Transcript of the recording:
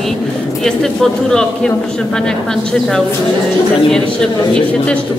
Jestem pod urokiem, proszę pana, jak pan czytał te wiersze, bo mnie się też tu